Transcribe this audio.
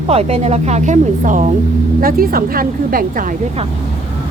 ปล่อยไปในราคาแค่12,000และที่สำคัญคือแบ่งจ่ายด้วยค่ะ